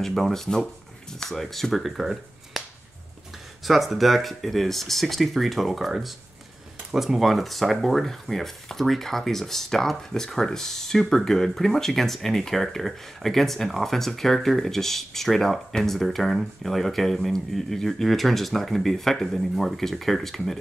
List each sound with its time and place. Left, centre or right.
0.0 s speech: centre
3.6 s speech: centre